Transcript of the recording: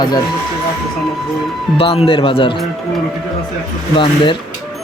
বাজার, বান্দের বাজার, বান্দের।